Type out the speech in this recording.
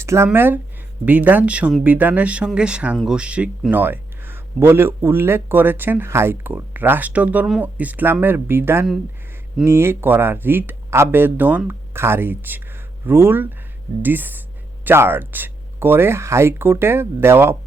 ইসলামের বিধান সংবিধানের সঙ্গে সাংঘর্ষিক নয় বলে উল্লেখ করেছেন হাইকোর্ট। রাষ্ট্রধর্ম ইসলামের বিধান নিয়ে করা রিট আবেদন খারিজ, রুল ডিসচার্জ করে হাইকোর্টে দেওয়া।